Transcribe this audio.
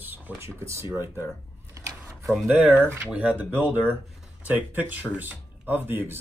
Which you could see right there. From there, we had the builder take pictures of the